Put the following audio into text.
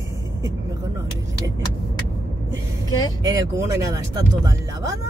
Mejor no hables. ¿Qué? En el cubo no hay nada, está toda lavada.